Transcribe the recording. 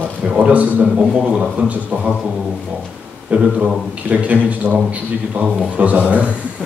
같아요. 어렸을 때는 못 모르고 나쁜 짓도 하고 뭐 예를 들어 길에 개미 지나가면 죽이기도 하고 뭐 그러잖아요.